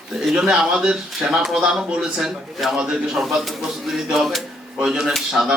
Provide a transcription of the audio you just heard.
এই জন্য আমাদের সেনা প্রধানও বলেছেন যে আমাদেরকে সর্বাত্মক প্রস্তুতি নিতে হবে, প্রয়োজনে।